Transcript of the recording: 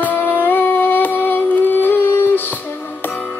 G'uiˬsha.